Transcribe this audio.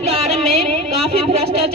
कार्य में काफी भ्रष्टाचार।